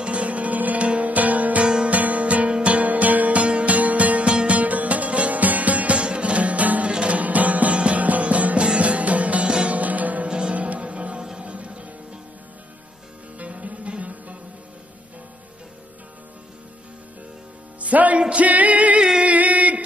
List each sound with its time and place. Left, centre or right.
0.0 s music: right
4.6 s music: right
6.9 s music: right
7.2 s music: right
13.4 s music: right
17.8 s music: right
19.2 s a sound: right